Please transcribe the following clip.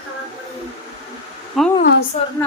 હા, સરના.